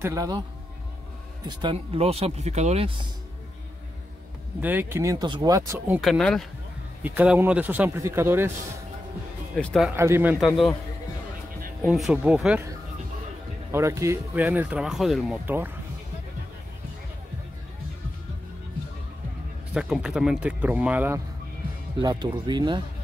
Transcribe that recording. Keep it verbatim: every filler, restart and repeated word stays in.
Este lado están los amplificadores de quinientos watts, un canal, y cada uno de esos amplificadores está alimentando un subwoofer. Ahora aquí vean el trabajo del motor. Está completamente cromada la turbina.